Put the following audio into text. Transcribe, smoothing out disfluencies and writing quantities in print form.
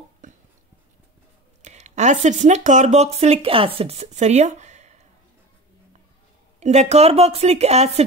ஆசிட்ஸ்னா carboxylic acids, சரியா? இந்த carboxylic acid.